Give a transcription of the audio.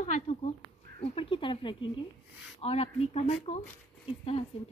हाथों को ऊपर की तरफ रखेंगे और अपनी कमर को इस तरह से उठा।